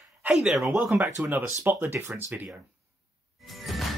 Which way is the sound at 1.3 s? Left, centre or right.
Right.